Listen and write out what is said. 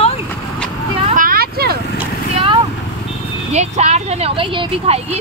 5 ये 4 जने हो गए, ये भी खाएगी।